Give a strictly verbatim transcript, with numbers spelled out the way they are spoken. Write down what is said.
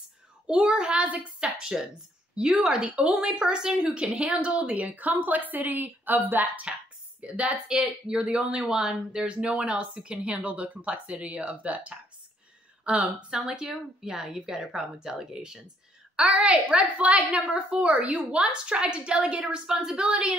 or has exceptions. You are the only person who can handle the complexity of that task. That's it. You're the only one. There's no one else who can handle the complexity of that task. Um, sound like you? Yeah, you've got a problem with delegations. All right, red flag number four. You once tried to delegate a responsibility and